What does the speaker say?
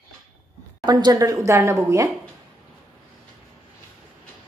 आपण जनरल उदाहरणं बघूया.